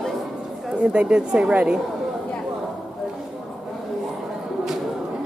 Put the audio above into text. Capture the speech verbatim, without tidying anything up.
They did say ready.